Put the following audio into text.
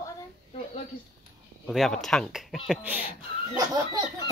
Well, they have a tank.